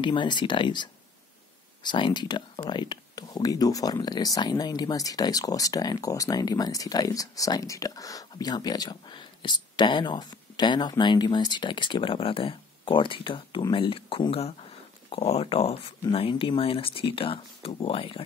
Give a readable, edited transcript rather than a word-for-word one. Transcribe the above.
Minus theta is sine theta, right. तो हो गई दो formula, sine 90 minus theta is cos theta and cos 90 minus theta is sine theta. अब यहाँ पे आ जाओ, इस tan of 90 minus theta किसके बराबर आता है, कॉट थीटा। तो मैं लिखूंगा cot of 90 minus theta, तो वो आएगा।